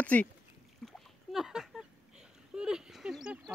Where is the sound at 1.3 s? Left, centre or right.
Centre.